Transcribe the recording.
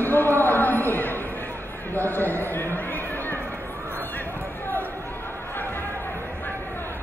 Ефим. Приглашается.